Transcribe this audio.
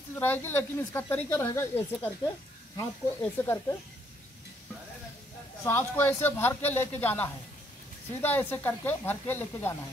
रहेगी, लेकिन इसका तरीका रहेगा ऐसे करके, हाथ को ऐसे करके, सांस को ऐसे भर के लेके जाना है, सीधा ऐसे करके भर के लेके जाना है।